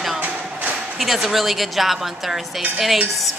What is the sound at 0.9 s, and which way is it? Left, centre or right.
Speech, centre.